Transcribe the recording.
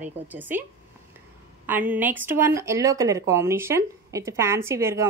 వచ్చేసి. And next one yellow colour combination with fancy వేర్గా.